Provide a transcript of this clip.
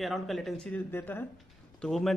Around का latency देता है, तो वो मैं।